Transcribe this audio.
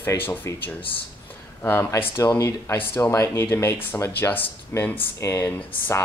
Facial features. I still might need to make some adjustments in size.